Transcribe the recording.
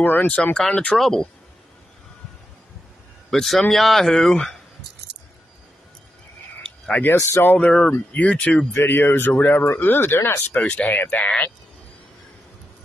Were in some kind of trouble. But some yahoo, I guess, saw their YouTube videos or whatever. Ooh, they're not supposed to have that.